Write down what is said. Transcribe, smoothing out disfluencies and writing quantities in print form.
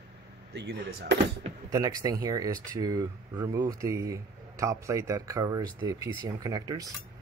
The unit is out. The next thing here is to remove the top plate that covers the PCM connectors.